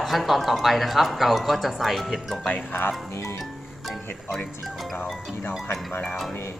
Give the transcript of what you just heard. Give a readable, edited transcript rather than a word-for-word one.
ขั้นตอนต่อไปนะครับ เราก็จะใส่เห็ดลงไปครับ นี่เป็นเห็ดออรินจิของเราที่เราหั่นมาแล้วนี่